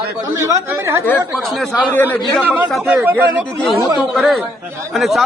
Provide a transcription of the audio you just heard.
એક પક્ષને સાવરી અને બીજા પક્ષ સાથે ગેરરીતિથી હું તું કરે અને.